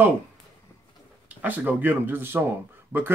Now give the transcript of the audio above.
I should go get them just to show them.